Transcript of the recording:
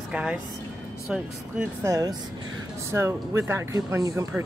Guys, so it excludes those. So with that coupon, you can purchase.